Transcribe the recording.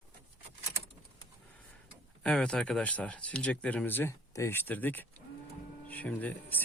Evet arkadaşlar, sileceklerimizi değiştirdik. Şimdi.